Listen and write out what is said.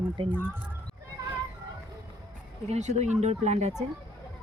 এখানে শুধু indoor plant আছে।